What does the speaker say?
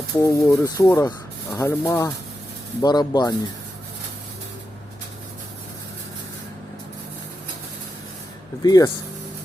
Полуресорах, гальма, барабані. Вес.